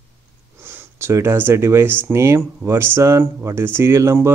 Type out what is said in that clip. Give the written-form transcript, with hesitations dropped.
So it has the device name, version, what is the serial number.